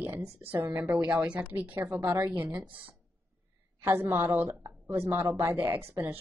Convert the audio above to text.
So remember, we always have to be careful about our units. Was modeled by the exponential.